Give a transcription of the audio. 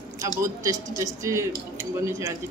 ଆଉ ବହୁତ tasty tasty ବନିଛେ ଆଜି।